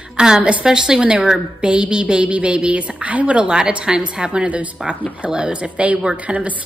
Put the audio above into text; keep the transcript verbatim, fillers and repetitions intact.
Um, especially when they were baby, baby, babies, I would a lot of times have one of those boppy pillows if they were kind of